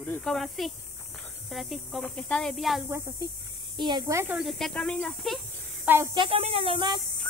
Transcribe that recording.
Como así. Pero así, como que está desviado el hueso así. Y el hueso donde usted camina así, para usted camina normal.